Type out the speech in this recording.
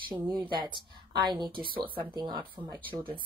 She knew that I need to sort something out for my children.